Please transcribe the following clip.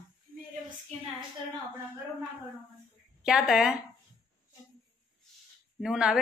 मेरे बस के ना है, करना अपना करो, ना करना मत करो। क्या था? न्यू ना।